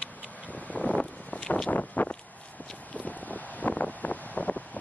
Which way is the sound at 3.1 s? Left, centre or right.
Left.